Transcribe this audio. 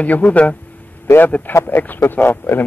Yehuda, they are the top experts of.